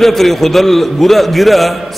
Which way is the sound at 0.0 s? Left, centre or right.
Centre.